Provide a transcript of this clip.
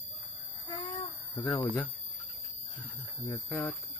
Segera Ujang. Lihat peot.